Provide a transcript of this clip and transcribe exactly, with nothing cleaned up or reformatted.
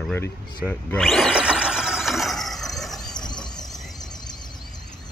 Ready, set, go.